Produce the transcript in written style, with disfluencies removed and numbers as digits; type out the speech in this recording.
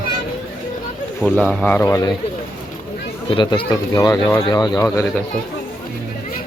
फुला हारवाले फिरत असतात, घेवा घेवा घेवा घेवा करीत असतात.